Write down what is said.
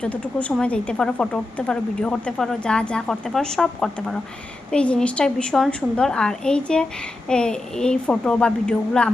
যতটুকু সময় যেতে পারো, ফটো উঠতে পারো, ভিডিও করতে পারো, যা যা করতে পারো সব করতে পারো। তো এই জিনিসটা ভীষণ সুন্দর। আর এই যে এই ফটো বা ভিডিওগুলো।